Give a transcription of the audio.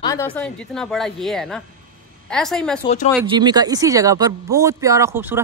हाँ दोस्तों, जितना बड़ा ये है ना, ऐसा ही मैं सोच रहा हूँ एक जिमी का इसी जगह पर बहुत प्यारा खूबसूरत।